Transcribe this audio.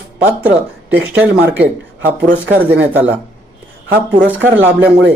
पात्र textile market हा पुरस्कार देण्यात आला. हा पुरस्कार लाभल्यामुळे.